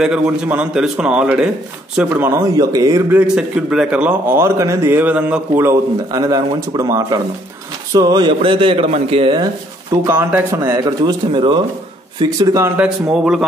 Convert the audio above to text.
Breaker గురించి మనం తెలుసుకున్నాం ఆల్రెడీ. సో ఇప్పుడు మనం ఈ యొక్క air break circuit బ్రేకర్లో arc అనేది ఏ విధంగా కూల్ అవుతుంది అనే దాని గురించి ఇప్పుడు మాట్లాడదాం. సో ఎప్పుడైతే ఇక్కడ మనకి టూ కాంటాక్ట్స్ ఉన్నాయి, ఇక్కడ చూస్తే మీరు fixed contacts, movable.